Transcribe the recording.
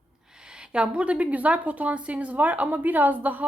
Yani burada bir güzel potansiyeliniz var ama biraz daha